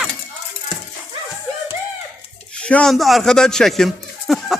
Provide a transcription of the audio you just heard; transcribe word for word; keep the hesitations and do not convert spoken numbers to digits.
Şu anda arkadan çekim.